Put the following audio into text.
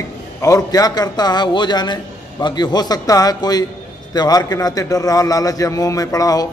और क्या करता है वो जाने, बाकी हो सकता है कोई त्यौहार के नाते डर रहा, लालच या मोह में पड़ा हो।